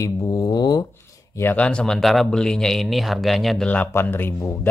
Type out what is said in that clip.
Ya kan, sementara belinya ini harganya 8.000.